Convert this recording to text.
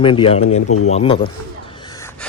വേണ്ടിയാണ് ഞാനിപ്പോൾ വന്നത്.